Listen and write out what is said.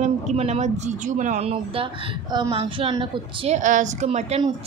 কি মানে আমার জিজু মানে অর্ণবদা মাংস রান্না করছে, আজকে মাটন হচ্ছে।